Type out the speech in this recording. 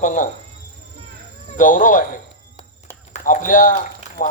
लोकांना गौरव आहे आपल्या.